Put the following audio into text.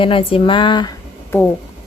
น้อยสิมาปลูก